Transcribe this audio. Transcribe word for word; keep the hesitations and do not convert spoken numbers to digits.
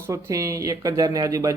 થી એક હજારની આજુબાજુ.